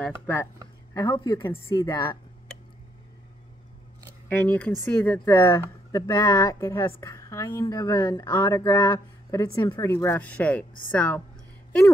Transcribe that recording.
With, but I hope you can see that. And you can see that the back, it has kind of an autograph, but it's in pretty rough shape. So anyway.